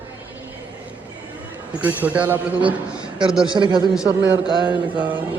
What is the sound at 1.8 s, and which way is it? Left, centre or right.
Speech, centre.